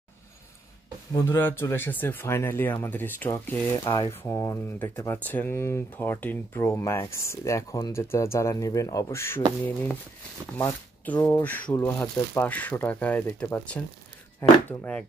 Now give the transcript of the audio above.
বন্ধুরা, চলে এসেছে ফাইনালি আমাদের স্টকে আইফোন, দেখতে পাচ্ছেন 14 প্রো ম্যাক্স। এখন যেটা যারা নেবেন অবশ্যই নিয়ে নিন, মাত্র 16,500 টাকায়। দেখতে পাচ্ছেন একদম।